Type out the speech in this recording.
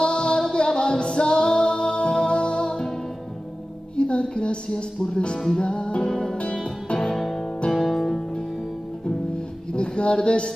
De avanzar y dar gracias por respirar y dejar de